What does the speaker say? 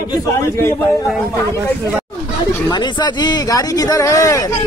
मनीषा जी गाड़ी किधर है?